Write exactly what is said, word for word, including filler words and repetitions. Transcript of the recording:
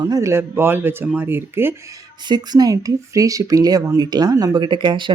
அதில் பால் வச்ச மாதிரி இருக்குது. Six ninety free ஷிப்பிங்லேயே வாங்கிக்கலாம். நம்மக்கிட்ட கேஷ்.